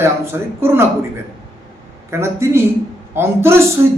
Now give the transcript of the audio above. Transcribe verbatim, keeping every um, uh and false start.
অনুসারে করুণা করিবেন, কেননা তিনি অন্তরের সহিত।